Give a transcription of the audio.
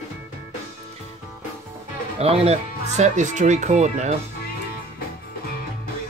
And I'm going to set this to record now.